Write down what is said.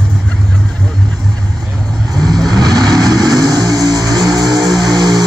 (no speech)